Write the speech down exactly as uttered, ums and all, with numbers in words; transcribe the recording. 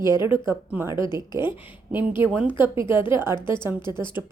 ಎರಡು ಕಪ್ ಮಾಡೋದಕ್ಕೆ ನಿಮಗೆ ಒಂದು ಕಪ್ಪಿಗಾದರೆ ಅರ್ಧ ಚಮಚದಷ್ಟು.